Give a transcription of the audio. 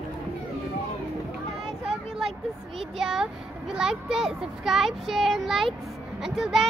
Guys, hope you liked this video. If you liked it, subscribe, share, and likes. Until then.